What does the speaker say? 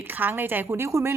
ค้างในใจคุณที่คุณไม่